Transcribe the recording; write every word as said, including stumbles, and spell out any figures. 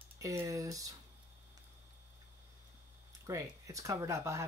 is great. It's covered up. I have